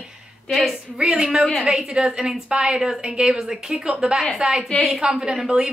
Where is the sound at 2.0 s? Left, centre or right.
Centre.